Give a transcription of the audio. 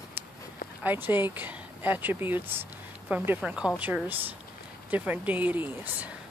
I take attributes from different cultures, different deities.